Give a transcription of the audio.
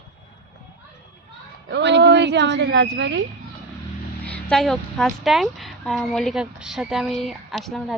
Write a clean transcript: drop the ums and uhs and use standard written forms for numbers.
ওই যে আমাদের রাজবাড়ি। যাই হোক, ফার্স্ট টাইম মল্লিকার সাথে আমি আসলাম।